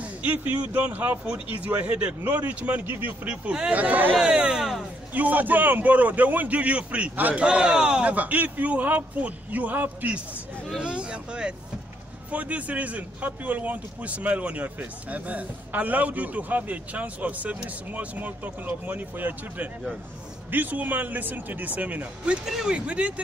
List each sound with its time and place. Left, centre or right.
0.0 s speech: right
3.3 s speech: centre
4.1 s speech: centre
5.1 s speech: right
7.4 s speech: centre
22.4 s speech: centre
22.7 s speech: centre